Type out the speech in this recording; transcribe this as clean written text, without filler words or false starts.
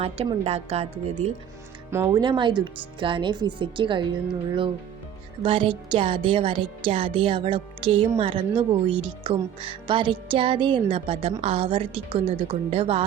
മാറ്റമുണ്ടാക്കാത്തതിൽ മൗനമായി ദുഃഖിക്കാനേ ഫിസയ്ക്ക് കഴിയുന്നുള്ളൂ. വരയ്ക്കാതെ വരയ്ക്കാതെ അവളൊക്കെയും മറന്നുപോയിരിക്കും. വരയ്ക്കാതെ എന്ന പദം ആവർത്തിക്കുന്നതുകൊണ്ട്.